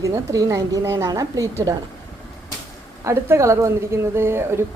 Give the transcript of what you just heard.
399 ആണ്, പ്ലീറ്റഡ് ആണ്. അടുത്ത കളർ വന്നിരിക്കുന്നത് ഒരു